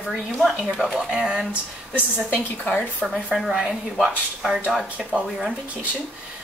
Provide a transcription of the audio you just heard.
You want in your bubble. And this is a thank you card for my friend Ryan, who watched our dog Kip while we were on vacation.